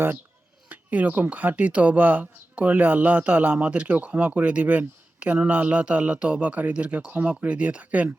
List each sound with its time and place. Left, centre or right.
0.7 s speech: right